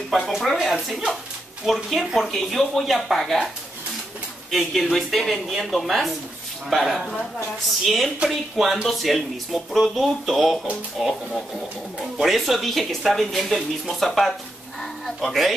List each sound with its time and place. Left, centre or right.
0.3 s speech: centre
4.5 s speech: centre